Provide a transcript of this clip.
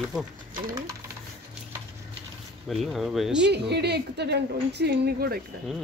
ఈడే ఎక్కుతాడంటే ఉంచి ఇన్ని కూడా ఇక్కడ.